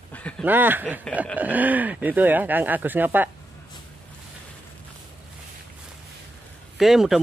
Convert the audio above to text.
Nah, itu ya Kang Agus Ngapak. Oke, mudah.